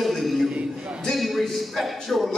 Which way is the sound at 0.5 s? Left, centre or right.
Right.